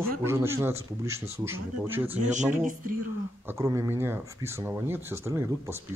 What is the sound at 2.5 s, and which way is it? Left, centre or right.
Music, right.